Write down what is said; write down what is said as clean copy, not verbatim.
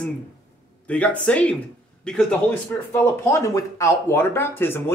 And they got saved because the Holy Spirit fell upon them without water baptism. What